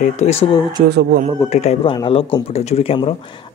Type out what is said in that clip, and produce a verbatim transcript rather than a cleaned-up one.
ତ ଏସବୁ ହେଉଛି ସବୁ ଆମର ଗୋଟେ ଟାଇପ୍ର ଆନାଲଗ୍ କମ୍ପ୍ୟୁଟର, ଯେଉଁଟାକି ଆମର।